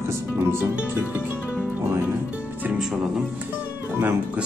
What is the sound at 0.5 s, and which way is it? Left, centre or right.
Music, right.